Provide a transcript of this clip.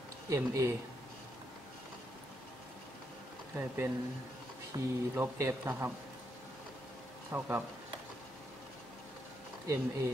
Ma กลายเป็น P ลบ F นะครับ เท่ากับ ma.